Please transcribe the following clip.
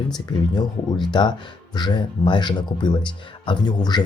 Принципі, від нього ульта вже майже накопилась, а в нього вже.